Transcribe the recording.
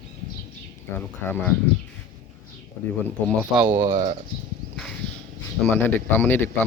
ลูกค้ามา พอดีผมมาเฝ้า น้ำมันให้เด็กปั๊มวันนี้เด็กปั๊ม